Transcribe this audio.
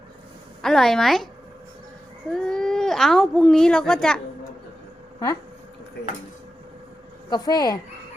อร่อยไหม เออเอาพรุ่งนี้เราก็จะ ฮะ กาแฟ กาแฟ